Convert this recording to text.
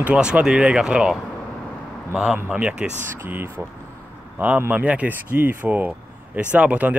Una squadra di Lega Pro. Mamma mia che schifo. Mamma mia che schifo. E sabato andiamo.